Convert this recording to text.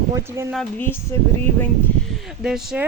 Хоч він на 200 гривень дешевше.